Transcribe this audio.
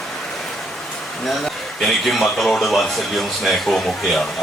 എനിക്കും മക്കളോട് വാത്സല്യവും സ്നേഹവും ഒക്കെയാണ്.